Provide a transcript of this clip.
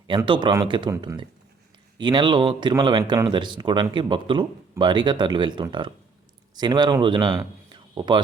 ఎంతో ప్రాముఖ్యత ఉంటుంది. ఈ నెలలో తిరుమల వెంకన్నను దర్శించుకోవడానికి భక్తులు భారీగా తరలి వెళ్తుంటారు. శనివారం రోజున.